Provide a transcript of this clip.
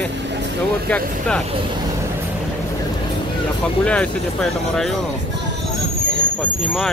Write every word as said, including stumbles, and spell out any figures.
Ну вот как-то так. Я погуляю сегодня по этому району, поснимаю.